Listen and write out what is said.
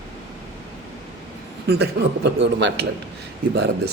అంతకన్నా ఓపెన్గా కూడా మాట్లాడు ఈ భారతదేశం.